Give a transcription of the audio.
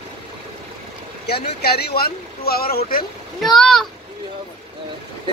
Can you carry one to our hotel? No.